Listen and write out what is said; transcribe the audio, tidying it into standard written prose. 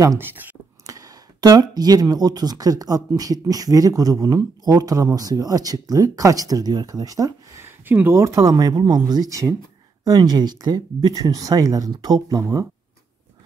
Yanlıştır. 4, 20, 30, 40, 60, 70 veri grubunun ortalaması ve açıklığı kaçtır diyor arkadaşlar. Şimdi ortalamayı bulmamız için öncelikle bütün sayıların toplamı.